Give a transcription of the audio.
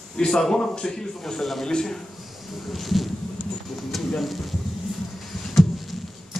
Η σταγόνα που ξεχύλισε το ποιος θέλει να μιλήσει.